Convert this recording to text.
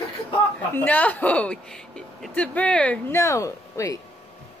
No! It's a bird. No! Wait.